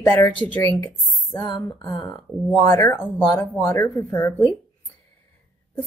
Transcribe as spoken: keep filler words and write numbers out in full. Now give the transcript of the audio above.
Better to drink some uh, water, a lot of water preferably. The